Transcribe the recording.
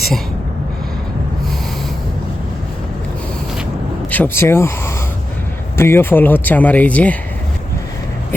সবচেয়ে প্রিয় ফল হচ্ছে আমার এই যে।